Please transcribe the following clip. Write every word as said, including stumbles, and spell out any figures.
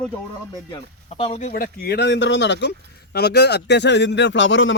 ചോടോളം വേണ്ടിയാണ്. അപ്പോൾ നമുക്ക് ഇവിടെ കീടനിയന്ത്രണം നടക്കും. നമുക്ക് അത്യാവശ്യം ഇതിന്റെ ഫ്ലവറും.